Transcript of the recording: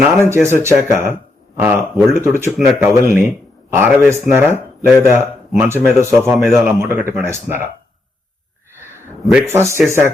స్నానం చేసి వచ్చాక ఆ ఒళ్ళు తుడుచుకున్న టవల్ని ఆరవేస్తున్నారా లేదా మంచం మీద సోఫా మీద అలా మూట కట్టి పడేస్తున్నారా? బ్రేక్ఫాస్ట్ చేశాక.